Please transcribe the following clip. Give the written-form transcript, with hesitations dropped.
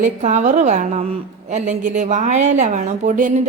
Cover വേണം, അല്ലെങ്കിൽ വാഴയില വേണം, പൊടിയന്റെ.